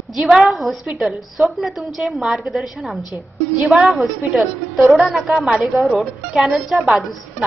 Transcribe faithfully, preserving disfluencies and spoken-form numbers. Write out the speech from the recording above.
जिवाळा हॉस्पिटल, स्वप्न तुमचे, मार्गदर्शन आमचे. जिवाळा हॉस्पिटल, तरोडा नाका, मालेगाव रोड, कॅनलच्या बाजूस.